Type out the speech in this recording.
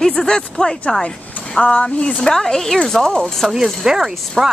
He says, it's playtime. He's about 8 years old, so he is very spry.